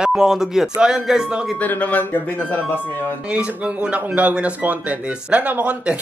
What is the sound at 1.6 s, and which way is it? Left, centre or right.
Speech, left.